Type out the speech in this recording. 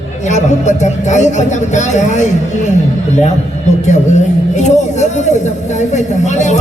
อาวุธประจำกาย อาวุธประจำกาย ขึ้นแล้ว ลูกแก้วเอ้ย ไอ้โชค อาวุธประจำกายไว้แต่ มาแล้ว